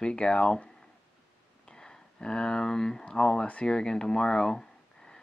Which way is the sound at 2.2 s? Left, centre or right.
Centre.